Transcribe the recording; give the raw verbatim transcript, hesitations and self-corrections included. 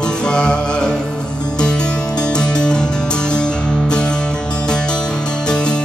Fire.